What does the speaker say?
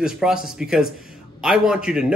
This process because I want you to know.